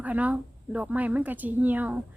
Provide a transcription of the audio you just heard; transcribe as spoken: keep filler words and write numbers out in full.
ค่ะเนาะดอกไม้มันก็สิเหี่ยว